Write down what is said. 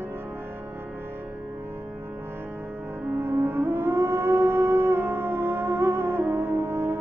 (no speech)